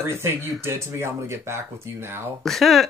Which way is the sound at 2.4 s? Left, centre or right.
Centre.